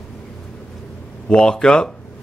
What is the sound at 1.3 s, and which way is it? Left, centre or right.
Speech, centre.